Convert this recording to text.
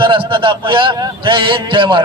रस्ता दाखवूया. जय हिंद, जय महाराष्ट्र.